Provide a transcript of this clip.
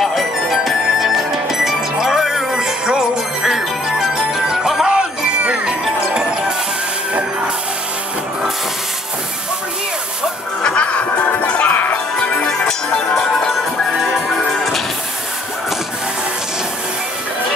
I'll show him. Command me! Over here!